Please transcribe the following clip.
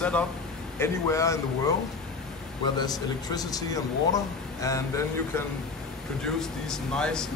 Set up anywhere in the world where there's electricity and water, and then you can produce these nice.